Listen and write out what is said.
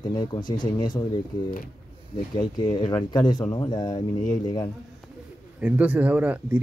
Tener conciencia en eso de que hay que erradicar eso, ¿no? La minería ilegal. Entonces ahora.